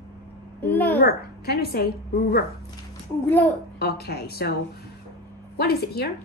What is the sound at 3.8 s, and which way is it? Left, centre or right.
Speech, left.